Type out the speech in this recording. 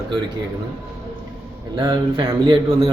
ഒരുക്കിയേക്കുന്നത്. എല്ലാവരും ഫാമിലിയായിട്ട് വന്ന്.